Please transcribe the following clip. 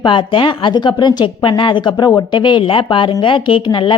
பார்த்தேன். அதுக்கப்புறம் செக் பண்ணேன். அதுக்கப்புறம் ஒட்டவே இல்லை. பாருங்கள், கேக் நல்லா